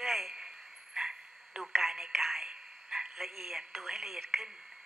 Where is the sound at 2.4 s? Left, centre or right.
Centre.